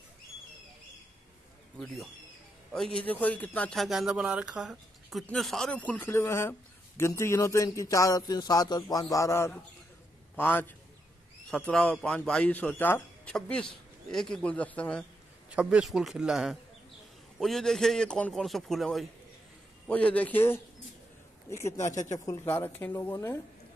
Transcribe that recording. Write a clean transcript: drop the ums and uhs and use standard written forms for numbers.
Video. और ये देखो, ये कितना अच्छा गेंदा बना रखा है, कितने सारे फूल खिले हुए हैं। गिनती गिनो तो इनकी 4 और 3 7 और 5 12 और 5 17 और 5 22 और 4 26, एक ही गुलदस्ते में 26 फूल खिल रहे हैं। और ये देखिए, ये कौन कौन से फूल हैं भाई। वो ये देखिए, ये कितना अच्छा अच्छा फूल खिला रखे हैं लोगों ने।